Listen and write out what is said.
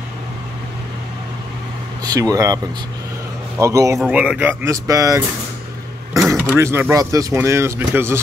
See what happens. I'll go over what I got in this bag. The reason I brought this one in is because this